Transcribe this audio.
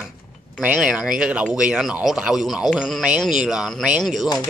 Nén này là ngay cái đầu bugi nó nổ, tạo vụ nổ nó nén như là nén dữ không.